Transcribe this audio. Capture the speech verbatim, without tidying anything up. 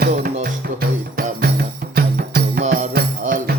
তো নষ্ট হইতাম না। আমি তোমার ভালো।